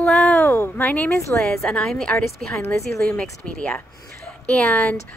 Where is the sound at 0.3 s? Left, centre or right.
Left.